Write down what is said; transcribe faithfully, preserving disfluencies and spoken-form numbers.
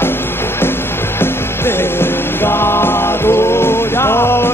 Vengadora.